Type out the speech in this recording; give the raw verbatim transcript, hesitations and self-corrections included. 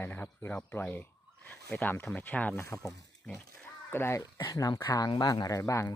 นะครับ คือเราปล่อย ไปตามธรรมชาตินะครับ ผมเนี่ยก็ได้น้ำค้างบ้างอะไรบ้าง